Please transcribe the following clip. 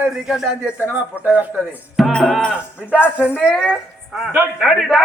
Record dance చేస్తానమా పుట్ట కడుతుంది. బిడ్డ చండి. డాడీ.